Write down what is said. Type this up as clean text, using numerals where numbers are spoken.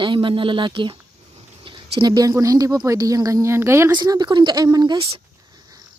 Ayman na lalaki. Sinabihan ko na hindi po pwede yung ganyan. Gaya na sinabi ko rin kay Ayman, guys.